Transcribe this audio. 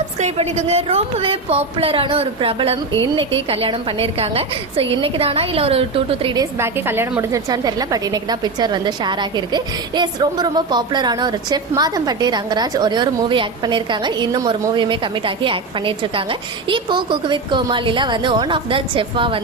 Subscribe பண்ணிக்கோங்க. ரொம்பவே பாப்புலரான ஒரு பிரபலம் இன்னைக்கு கல்யாணம் பண்ணியிருக்காங்க. ஸோ இன்னைக்கு தானா இல்லை ஒரு 2 to 3 days பேக்கே கல்யாணம் முடிஞ்சிருச்சான்னு தெரியல. பட் இன்னைக்கு தான் பிக்சர் வந்து ஷேர் ஆகியிருக்கு. எஸ், ரொம்ப ரொம்ப பாப்புலரான ஒரு செஃப் மாதம்பட்டி ரங்கராஜ் ஒரே ஒரு மூவி ஆக்ட் பண்ணியிருக்காங்க. இன்னும் ஒரு மூவியுமே கமிட் ஆகி ஆக்ட் பண்ணிட்டு இருக்காங்க. இப்போ குக் வித் கோமாளில வந்து one of the செஃபா வந்து.